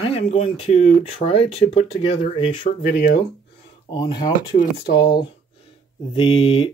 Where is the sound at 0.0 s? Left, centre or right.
Left.